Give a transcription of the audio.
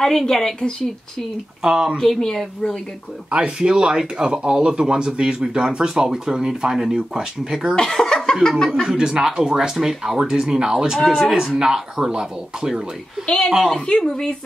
I didn't get it because she gave me a really good clue. I feel like of all of the ones of these we've done, first of all, we clearly need to find a new question picker who does not overestimate our Disney knowledge, because it is not her level, clearly. And there's a few movies.